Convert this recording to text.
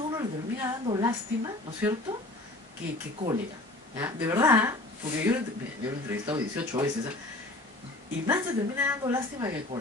Uno le termina dando lástima, ¿no es cierto?, que cólera, ¿ya? De verdad, porque yo lo he entrevistado 18 veces, ¿ah? Y más te termina dando lástima que cólera.